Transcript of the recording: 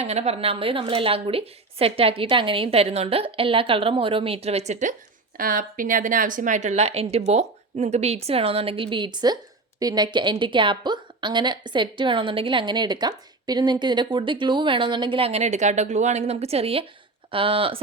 അങ്ങനെ പറഞ്ഞാൽ മതി. നമ്മളെല്ലാം കൂടി സെറ്റാക്കിയിട്ട് അങ്ങനെയും തരുന്നുണ്ട്. എല്ലാ കളറും ഓരോ മീറ്റർ വെച്ചിട്ട്. പിന്നെ അതിനാവശ്യമായിട്ടുള്ള എൻഡ് ബോ, നിങ്ങൾക്ക് ബീഡ്സ് വേണമെന്നുണ്ടെങ്കിൽ ബീഡ്സ്, പിന്നെ എൻഡ് ക്യാപ്പ്, അങ്ങനെ സെറ്റ് വേണമെന്നുണ്ടെങ്കിൽ അങ്ങനെ എടുക്കാം. പിന്നെ നിങ്ങൾക്ക് ഇതിന്റെ കൂടുതൽ ഗ്ലൂ വേണമെന്നുണ്ടെങ്കിൽ അങ്ങനെ എടുക്കാം കേട്ടോ. ഗ്ലൂ ആണെങ്കിൽ നമുക്ക് ചെറിയ